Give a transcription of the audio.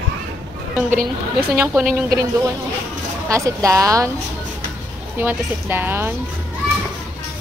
Yung green. Gusto niyang kunin yung green doon. Ah, sit down. You want to sit down?